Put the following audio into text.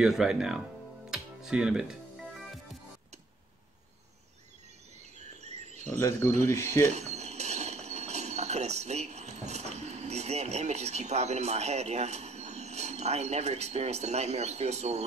Right now. See you in a bit. So let's go do this shit. I couldn't sleep. These damn images keep popping in my head, yeah. I ain't never experienced a nightmare feel so